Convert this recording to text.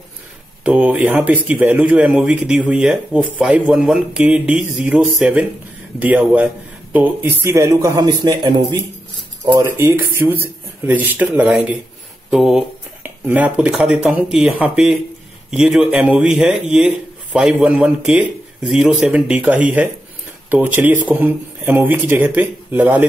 तो यहाँ पे इसकी वैल्यू जो MOV की दी हुई है वो 511KD07 दिया हुआ है। तो इसी वैल्यू का हम इसमें MOV और एक फ्यूज रजिस्टर लगाएंगे। तो मैं आपको दिखा देता हूं कि यहाँ पे ये जो MOV है ये 511K07D का ही है। तो चलिए इसको हम MOV की जगह पे लगा लेते।